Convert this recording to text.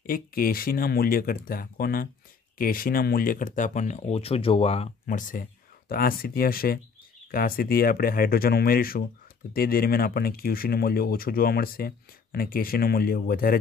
એ કેસીના મૂલ્ય કરતાં, કોના? કેસીના મૂલ્ય કરતાં આપણને ઓછું જોવા મળશે. તો આ સ્થિતિ હશે કે આ સ્થિતિએ આપણે હાઇડ્રોજન ઉમેરીશું તો તે દરમિયાન આપણને ક્યુસીનું મૂલ્ય ઓછું જોવા મળશે અને કેસીનું મૂલ્ય વધારે.